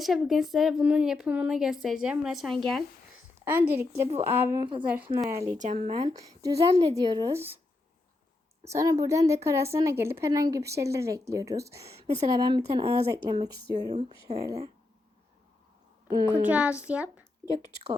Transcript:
Bugün sizlere bunun yapımını göstereceğim. Muratcan gel. Öncelikle bu abimin fotoğrafını ayarlayacağım ben. Düzenle diyoruz. Sonra buradan dekorasyona gelip herhangi bir şeyler ekliyoruz. Mesela ben bir tane ağız eklemek istiyorum. Şöyle. Koca ağız yap. Yok, küçük.